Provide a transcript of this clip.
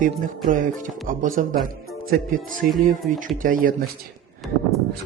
Проєктів або завдань. Це підсилює відчуття єдності.